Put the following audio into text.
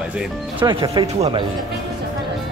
咪先？因為 Cafe Two 係咪？